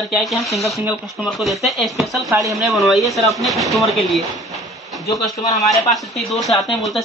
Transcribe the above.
क्या है कि हम single single customer को देते हैं। स्पेशल साड़ी हमने बनवाई है सर अपने कस्टमर के लिए। जो कस्टमर हमारे पास इतनी दूर से आते हैं, बोलते हैं।